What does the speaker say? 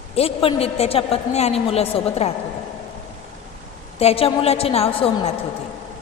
एक पंडित त्याच्या पत्नी आणि मुलासोबत राहत होता. त्याच्या मुलाचे नाव सोमनाथ होते.